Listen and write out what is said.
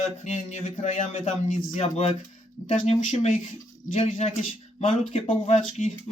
Nie wykrajamy tam nic z jabłek. Też nie musimy ich dzielić na jakieś malutkie połóweczki.